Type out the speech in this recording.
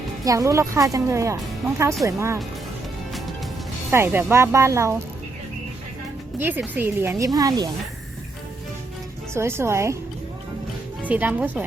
อยากรู้ราคาจังเลยอ่ะรองเท้าสวยมาก ใส่แบบว่าบ้านเรา 24 เหรียญ25 เหรียญ สวยๆ สีดำก็สวย